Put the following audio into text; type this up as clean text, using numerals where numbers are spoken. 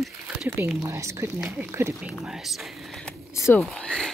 It could have been worse, couldn't it? It could have been worse. So.